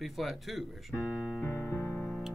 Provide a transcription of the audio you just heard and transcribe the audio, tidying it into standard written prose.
B flat 2, actually.